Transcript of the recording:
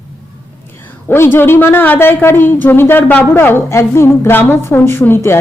ওই জরিমানা আদায়কারী জমিদার বাবুরাও একদিন গ্রামোফোন শুনিতে।